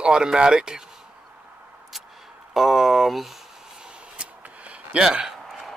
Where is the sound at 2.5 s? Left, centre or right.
Centre.